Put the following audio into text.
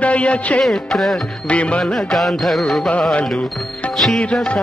క్షేత్ర విమల గాంధర్వాలు శిరస.